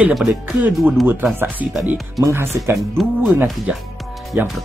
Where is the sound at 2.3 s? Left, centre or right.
Right.